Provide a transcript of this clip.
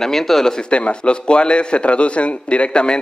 De los sistemas, los cuales se traducen directamente.